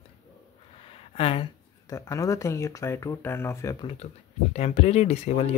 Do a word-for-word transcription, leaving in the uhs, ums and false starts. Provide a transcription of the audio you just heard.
And the another thing, you try to turn off your Bluetooth. Temporarily disable your